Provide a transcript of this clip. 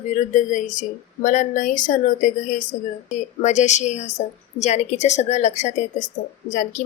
विरुद्ध जायचे. मला नाही सहन होते ग हे सगळं. माझ्याशी हे असं. जानकीचं सगळं लक्षात येत असतं. जानकी.